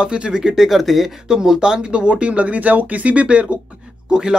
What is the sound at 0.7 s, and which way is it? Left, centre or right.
Speech, centre.